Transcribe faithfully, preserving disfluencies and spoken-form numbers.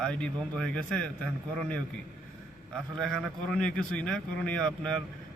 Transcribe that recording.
ID বন্ধ হয়ে গেছে, তখন করণীয় কি? আসলে এখানে করণীয় কিছুই না। করণীয় আপনার।